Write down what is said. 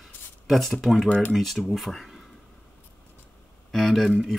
That's the point where it meets the woofer. And then